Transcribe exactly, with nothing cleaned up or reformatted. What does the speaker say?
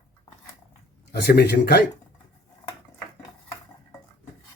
ಹಸಿಮೆಣಸಿನ್ಕಾಯಿ.